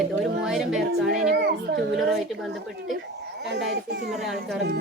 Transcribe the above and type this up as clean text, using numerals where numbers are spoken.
ഒരു 3000 പേർക്കാണ് ഇനി ഈ ടൂ വീലറുമായിട്ട് ബന്ധപ്പെട്ടിട്ട് 2000 ചില്ലറ ആൾക്കാർക്ക്.